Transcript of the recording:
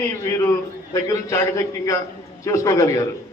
వీరు దగ్గర నుంచి చాకచక్యంగా చేసుకోగలిగారు.